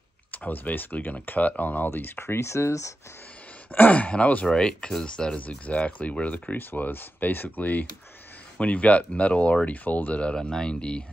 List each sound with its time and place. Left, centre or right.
0.3 s speech: left
1.9 s speech: left
3.7 s speech: left
4.5 s speech: centre